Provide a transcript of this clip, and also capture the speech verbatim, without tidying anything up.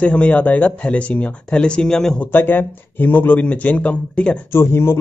से हमें याद आएगा थैलेसीमिया। थैलेसीमिया में होता क्या है, हीमोग्लोबिन में चेन कम, ठीक है, जो हीमोग्लोबिन।